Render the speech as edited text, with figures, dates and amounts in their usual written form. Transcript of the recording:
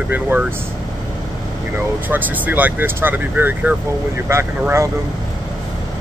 Have been worse. You know, trucks you see like this, try to be very careful when you're backing around them.